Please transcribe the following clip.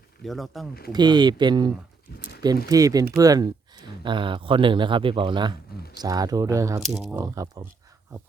เดี๋ยวเราตั้งกลุ่ม พี่เป็น กลุ่ม เป็นพี่เป็นเพื่อน อืม คนหนึ่งนะครับ พี่ป๋องนะ อืม สาธุด้วยครับพี่ป๋องครับผมขอบ